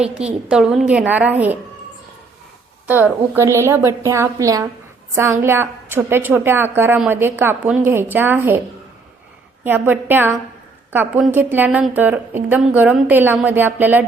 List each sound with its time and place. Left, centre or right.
0.0 s a woman's voice: centre
2.8 s a woman's voice: centre
9.6 s a woman's voice: centre